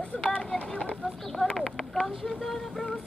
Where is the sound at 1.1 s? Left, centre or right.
Centre.